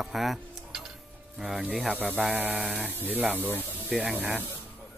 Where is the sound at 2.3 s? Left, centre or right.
Right.